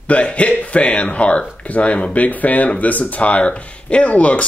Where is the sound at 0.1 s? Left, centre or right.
Left.